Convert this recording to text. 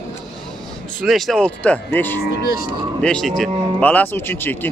Suti nechta? 6 ta, 5. 5 litr. Balasi 3-chi, 2.